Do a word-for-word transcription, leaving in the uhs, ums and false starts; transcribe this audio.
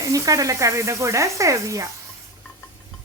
ഇനി കടലക്കറിയുടെ കൂടെ സെർവ് ചെയ്യാം.